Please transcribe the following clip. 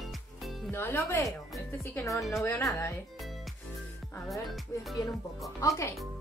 No lo veo. Este sí que no veo nada, ¿eh? A ver, voy a espiar un poco. Ok.